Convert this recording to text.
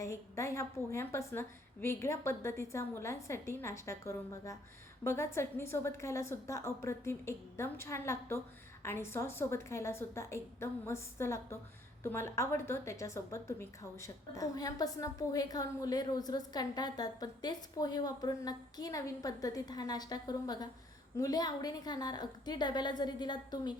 एकदा ह्या पोह्यांपासून वेगळ्या पद्धतीचा मुलांसाठी नाश्ता करून बघा. बघा, चटणीसोबत खायलासुद्धा अप्रतिम एकदम छान लागतो आणि सॉससोबत खायलासुद्धा एकदम मस्त लागतो. तुम्हाला आवडतो त्याच्यासोबत तुम्ही खाऊ शकता. पोह्यांपासून पोहे खाऊन मुले रोज रोज कंटाळतात, पण तेच पोहे वापरून नक्की नवीन पद्धतीत हा नाश्ता करून बघा. मुले आवडीने खाणार. अगदी डब्याला जरी दिलात तुम्ही.